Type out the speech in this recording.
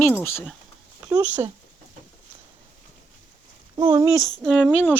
Мінуси. Плюси. Ну, мінус.